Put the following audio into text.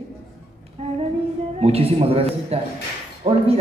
Muchísimas gracias. Olvida.